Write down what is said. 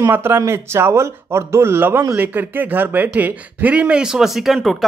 मात्रा में चावल और 2 लवंग लेकर के घर बैठे फ्री में इस वशीकरण टोटका।